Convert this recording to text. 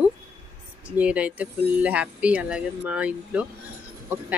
నేనైతే full happy. అలాగే మా ఇంట్లో ఒక